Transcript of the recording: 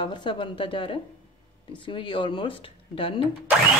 सा बनता जा रहा है, इसमें ये ऑलमोस्ट डन है।